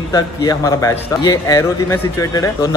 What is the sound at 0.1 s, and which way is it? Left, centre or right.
A man's voice, centre.